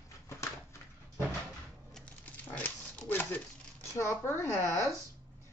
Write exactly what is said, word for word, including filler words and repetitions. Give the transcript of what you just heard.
All right, Exquisite Topper has